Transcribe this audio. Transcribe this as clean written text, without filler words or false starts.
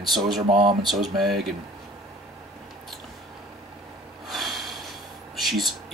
And so is her mom, and so is Meg, and she's,